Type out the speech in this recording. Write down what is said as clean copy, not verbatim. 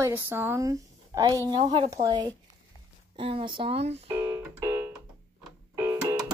Play the song. I know how to play a song.